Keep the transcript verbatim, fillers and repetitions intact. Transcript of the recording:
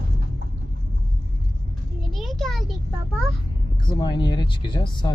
Nereye geldik baba? Kızım, aynı yere çıkacağız.